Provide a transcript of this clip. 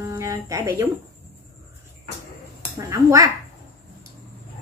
Cải bẹ dúng. Mà nóng quá.